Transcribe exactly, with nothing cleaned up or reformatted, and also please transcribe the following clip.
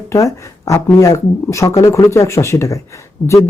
আপনি এক সকালে খুলেছে একশো আশি টাকায়, যে।